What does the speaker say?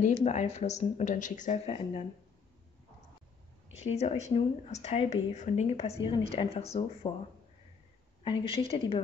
Leben beeinflussen und dein Schicksal verändern. Ich lese euch nun aus Teil B von Dinge passieren nicht einfach so vor. Eine Geschichte, die